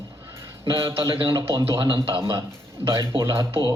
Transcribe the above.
Na talagang napondohan ng tama. Dahil po lahat po.